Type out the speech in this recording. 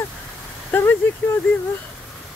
Tamacık odiva.